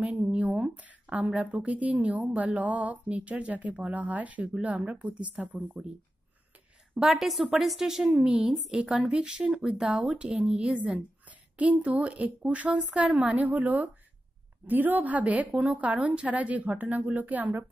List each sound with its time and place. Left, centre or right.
0.0 s a sound: right
1.5 s a woman's voice: right
7.0 s a woman's voice: centre
8.1 s a woman's voice: centre
8.5 s a woman's voice: centre
8.8 s a woman's voice: centre
9.8 s a woman's voice: right
10.8 s a woman's voice: right